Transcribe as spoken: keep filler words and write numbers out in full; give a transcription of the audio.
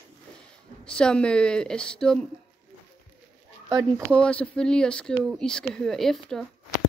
Som øh, er stum. Og den prøver selvfølgelig at skrive, I skal høre efter.